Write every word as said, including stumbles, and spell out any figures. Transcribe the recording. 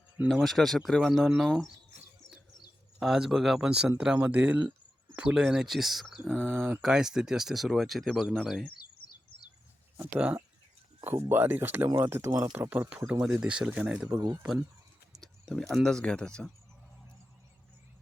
नमस्कार शेतकरी बांधवांनो, आज बघा आपण संत्र्यामधील फुलं येण्याची स- अं, काय स्थिती असते सुरुवातची ते बघणार आहे. आता खूप बारीक असल्यामुळं ते तुम्हाला प्रॉपर फोटोमध्ये दिसेल का नाही ते बघू, पण तुम्ही अंदाज घ्या त्याचा.